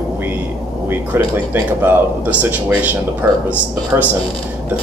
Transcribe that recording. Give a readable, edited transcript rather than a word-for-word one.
We critically think about the situation, the purpose, the person, the